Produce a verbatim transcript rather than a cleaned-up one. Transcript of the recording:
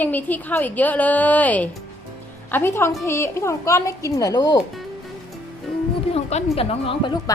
ยังมีที่เข้าอีกเยอะเลย อ่ะพี่ทองทีพี่ทองก้อนไม่กินเหรอลูก อู้พี่ทองก้อนกินกับน้องๆไปลูกไป